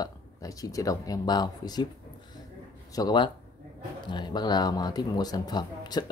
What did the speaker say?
Đấy, 9 triệu đồng em bao phí ship cho các bác. Đấy, bác nào mà thích mua sản phẩm chất.